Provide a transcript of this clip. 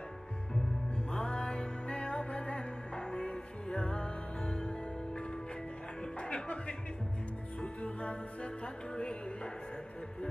මා ඉන්නේ ඔබ දැන් මේ කියා. සුදු හංස තටුවේ සැතපී.